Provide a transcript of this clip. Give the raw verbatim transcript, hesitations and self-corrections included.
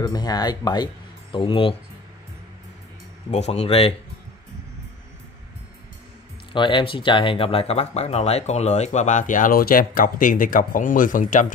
mười hai ích bảy, tụ nguồn, bộ phận rề. Rồi em xin chào, hẹn gặp lại các bác. Bác nào lấy con lờ ích ba ba thì alo cho em. Cọc tiền thì cọc khoảng mười phần trăm.